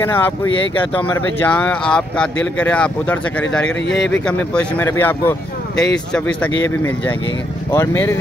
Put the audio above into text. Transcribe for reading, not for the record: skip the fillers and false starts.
ना आपको यही कहता हूँ मेरे भाई, जहाँ आपका दिल करे आप उधर से ख़रीदारी करें। ये भी कमी पेशी मेरे भी आपको 23-24 तक ये भी मिल जाएंगे। और मेरी।